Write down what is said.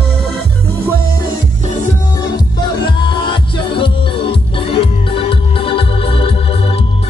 No encuentres un borracho como yo.